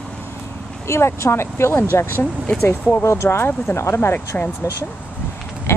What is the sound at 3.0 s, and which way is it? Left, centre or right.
Speech, left.